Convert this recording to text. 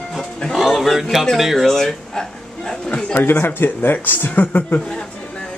Oliver and Company, really? Are you gonna have to hit next? I'm gonna have to hit next.